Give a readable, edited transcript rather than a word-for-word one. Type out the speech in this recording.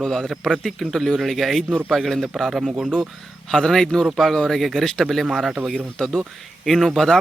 ನೋಡೋದಾದರೆ ಪ್ರತಿ ಕ್ವಿಂಟಲ್ ಈರುಳ್ಳಿಗೆ 500 ರೂಪಾಯಿಗಳಿಂದ ಪ್ರಾರಂಭಗೊಂಡು 1500 ರೂಪಾಯಿಗಳವರೆಗೆ ಗರಿಷ್ಠ ಬೆಲೆ ಮಾರಾಟವಾಗಿರುವಂಥದ್ದು. ಇನ್ನು.